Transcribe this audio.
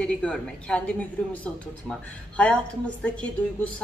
Görme, kendi mührümüzü oturtma, hayatımızdaki duygusal